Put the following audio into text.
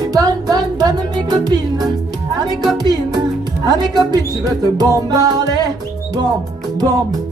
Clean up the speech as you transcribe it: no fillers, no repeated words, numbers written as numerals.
Bonne, bonne, bonne à mes copines, à mes copines, à mes copines. Tu veux te bombarder? Bon, bon.